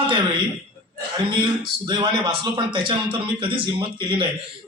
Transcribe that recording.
त्यावेळी आणि मी सुदैवाने वाचलो, पण त्याच्यानंतर मी कधीच हिंमत केली नाही.